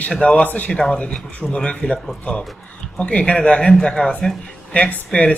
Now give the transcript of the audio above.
দেওয়া আছে সেটা আমাদেরকে খুব সুন্দরভাবে ফিল আপ করতে হবে। ওকে, এখানে দেখেন দেখা আছে ট্যাক্স পেয়ার।